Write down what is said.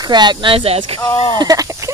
Crack. Nice ass crack. Oh.